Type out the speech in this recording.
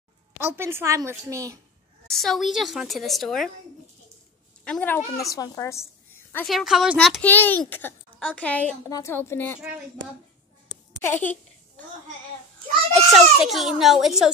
Open slime with me. So we just went to the store. I'm gonna open this one first. My favorite color is not pink. Okay, I'm about to open it. Okay. It's so sticky. No, it's so